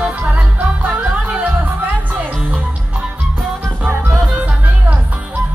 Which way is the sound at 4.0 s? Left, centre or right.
Right.